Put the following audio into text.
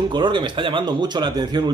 Un color que me está llamando mucho la atención.